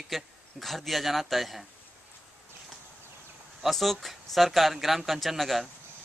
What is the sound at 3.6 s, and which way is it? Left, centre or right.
Speech, centre.